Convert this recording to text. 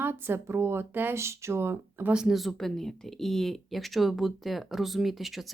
Це про те, що вас не зупинити. І якщо ви будете розуміти, що це